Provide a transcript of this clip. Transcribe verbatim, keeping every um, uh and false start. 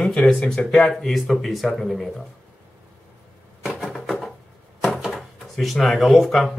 Удлинителя семьдесят пять и сто пятьдесят миллиметров. Свечная головка.